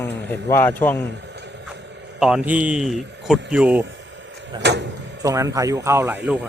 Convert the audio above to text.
เห็นว่าช่วง ตอนที่ขุดอยู่ นะครับ ช่วงนั้นพายุเข้าหลายลูก